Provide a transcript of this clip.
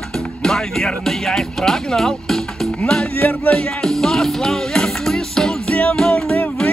Наверное, я их прогнал, наверное, я их послал. Я слышал, демоны.